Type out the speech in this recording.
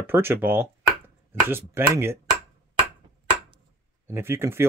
Percha ball and just bang it. And if you can feel